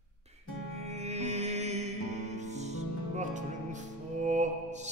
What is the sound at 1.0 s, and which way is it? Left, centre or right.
Music, centre.